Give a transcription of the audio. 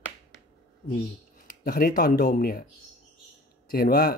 แล้วคราวนี้ตอนดมเนี่ย จะเห็นว่า